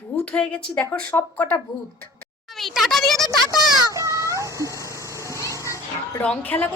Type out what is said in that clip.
ভূত হয়ে গেছি, দেখো সব কটা ভূত। আমি টাটা দিয়ে দে, টাটা। রং খেলা।